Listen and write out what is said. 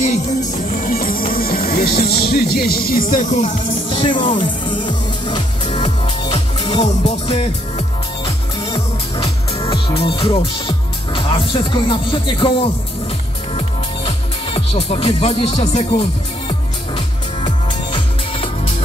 Jeszcze 30 sekund. Szymon. Kombosy. Szymon Krosz. A przeskok na przednie koło. Jeszcze ostatnie 20 sekund.